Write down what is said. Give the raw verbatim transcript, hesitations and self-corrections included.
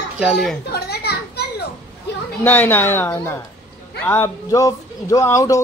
चलिए। थोड़ा सा डांस कर लो। नहीं नहीं नहीं नहीं, आप जो जो आउट हो।